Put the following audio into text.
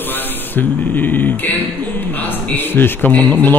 Слишком много.